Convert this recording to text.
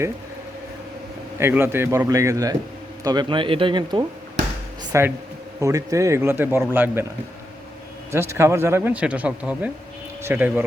এগুলাতে বরফ লেগে যায়। তবে আপনার এটা কিন্তু সাইড বডিতে এগুলাতে বরফ লাগবে না, জাস্ট খাবার যা রাখবেন সেটা শক্ত হবে, সেটাই বরফ।